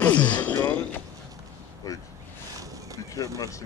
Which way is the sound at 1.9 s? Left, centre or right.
Left.